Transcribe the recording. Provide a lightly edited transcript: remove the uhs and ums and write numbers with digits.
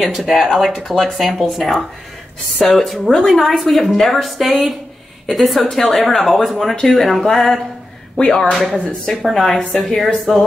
Into that. I like to collect samples now. So it's really nice. We have never stayed at this hotel ever, and I've always wanted to, and I'm glad we are because it's super nice. So here's the